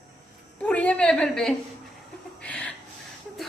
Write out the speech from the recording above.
পুড়িয়ে মেরে ফেলবে। তো।